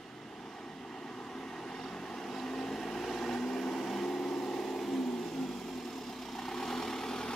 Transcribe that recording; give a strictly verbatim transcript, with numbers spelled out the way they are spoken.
(no speech)